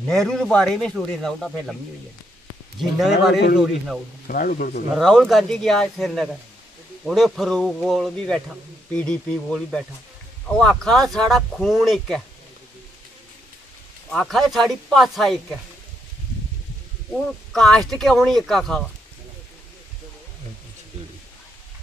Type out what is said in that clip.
नेहरू दे बारे में स्टोरी सनाई ओड़ना, फिर लम्मी होई जानी। जिन्ना दे बारे में स्टोरी सनाई ओड़ना। सनाई ओड़ो थोह्ड़ी थोह्ड़ी। राहुल गांधी गेआ श्रीनगर, उ'नें फरूक कोल बी बैठा, पीडीपी कोल बी बैठा। ओह् आखा दा साढ़ा खून इक ऐ, आखा दे साढ़ी भाशा इक ऐ। हून कास्ट क्यों निं इक आखा दा?